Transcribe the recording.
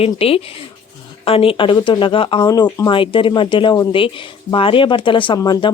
ఏంటి అని అడుగుతుండగా, అవును మా ఇద్దరి మధ్యలో ఉంది భార్యాభర్తల సంబంధం.